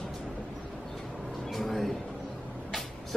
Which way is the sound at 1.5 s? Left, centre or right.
Centre.